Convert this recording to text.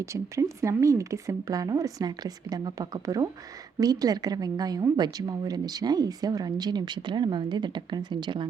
Kitchen friends, நம்ம இன்றைக்கி சிம்பிளான ஒரு ஸ்நாக் ரெசிபி தாங்க பார்க்க போகிறோம். வீட்டில் இருக்கிற வெங்காயம் பஜ்ஜி மாவு இருந்துச்சுன்னா ஈஸியாக ஒரு 5 நிமிஷத்தில் நம்ம வந்து இதை டக்குன்னு செஞ்சிடலாம்.